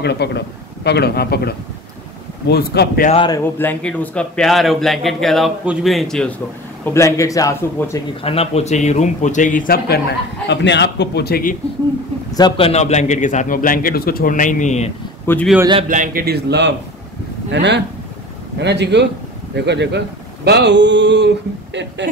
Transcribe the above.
पकड़ो पकड़ो पकड़ो, हाँ पकड़ो। वो उसका प्यार है, वो ब्लैंकेट उसका प्यार है। वो ब्लैंकेट के अलावा कुछ भी नहीं चाहिए उसको। वो ब्लैंकेट से आंसू पोछेगी, खाना पोछेगी, रूम पोछेगी, सब करना है, अपने आप को पोछेगी, सब करना है ब्लैंकेट के साथ में। ब्लैंकेट उसको छोड़ना ही नहीं है, कुछ भी हो जाए blanket is love, है ना, है ना चीकू? देखो देखो बाहू।